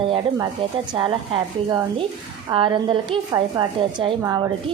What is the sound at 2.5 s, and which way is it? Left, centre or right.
A woman's voice, centre.